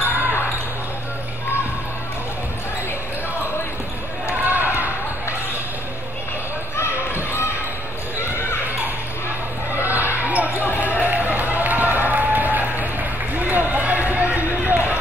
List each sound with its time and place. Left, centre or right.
4.5 s basketball bounce: right
6.8 s basketball bounce: left
8.2 s horse: left
9.8 s a sound: right
10.2 s basketball bounce: right
10.8 s a sound: right
13.5 s run: right